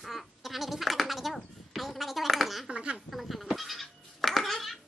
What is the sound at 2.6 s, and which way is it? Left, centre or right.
Speech, centre.